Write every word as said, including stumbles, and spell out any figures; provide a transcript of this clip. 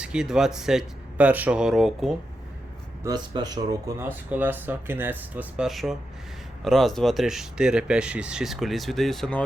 двадцять першого року. двадцять першого року у нас колеса, кінець двадцять першого. Раз, два, три, чотири, п'ять, шість. Шість коліс віддаються нові.